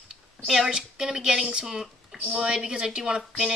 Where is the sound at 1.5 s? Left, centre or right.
Right.